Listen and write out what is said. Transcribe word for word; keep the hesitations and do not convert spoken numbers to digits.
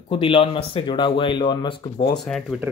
खुद Elon Musk से जुड़ा हुआ है, Elon Musk boss हैं ट्विटर।